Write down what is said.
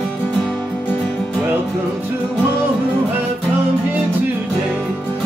Welcome to all who have come here today.